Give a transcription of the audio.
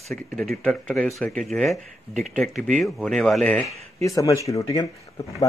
डिट्रैक्टर का यूज़ करके जो है डिटेक्ट भी होने वाले हैं, ये समझ के लो, ठीक है। तो।